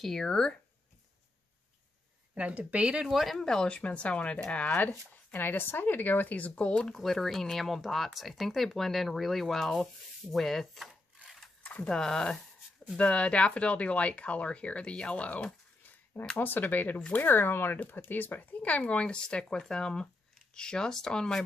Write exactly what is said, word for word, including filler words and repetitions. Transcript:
Here. And I debated what embellishments I wanted to add, and I decided to go with these gold glitter enamel dots. I think they blend in really well with the, the Daffodil Delight color here, the yellow. And I also debated where I wanted to put these, but I think I'm going to stick with them just on my